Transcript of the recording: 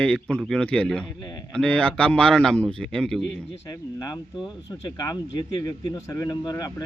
એક પણ રૂપિયો નથી આલ્યો. એટલે અને આ કામ મારા નામનું છે એમ કેવું છે. જે સાહેબ, નામ તો શું છે, કામ જે તે વ્યક્તિનો સર્વે નંબર આપણે.